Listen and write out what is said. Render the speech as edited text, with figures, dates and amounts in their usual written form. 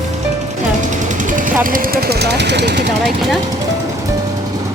হ্যাঁ, সামনে দুটো টোটো আসছে, দেখি দাঁড়ায় কিনা।